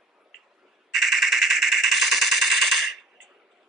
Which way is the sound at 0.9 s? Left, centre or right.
Centre.